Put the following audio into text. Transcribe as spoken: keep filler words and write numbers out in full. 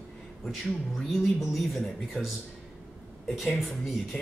But you really believe in it because it came from me. It came.